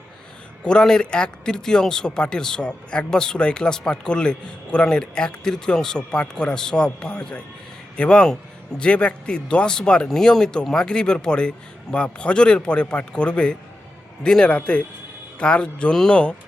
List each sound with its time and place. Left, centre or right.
0.6 s speech: centre